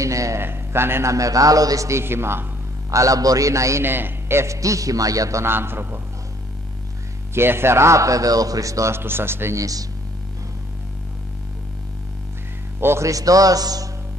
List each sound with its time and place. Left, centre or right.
0.0 s speech: right
0.4 s a man's voice: right
1.1 s a man's voice: right
2.9 s a man's voice: right
3.8 s a man's voice: right
5.4 s a man's voice: right
7.3 s speech: right
8.9 s a man's voice: right
9.6 s a man's voice: right
12.8 s speech: right
13.1 s a man's voice: right